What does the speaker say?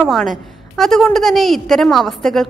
കുറവാണ്. അതുകൊണ്ട് തന്നെ ഇത്തരം അവസ്ഥകൾ.